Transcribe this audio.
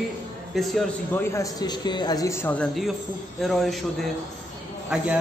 بسیار زیبایی هستش که از یک سازنده خوب ارائه شده. اگر.